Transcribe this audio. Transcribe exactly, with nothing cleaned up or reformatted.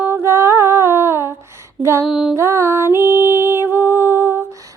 గంగా నీవు.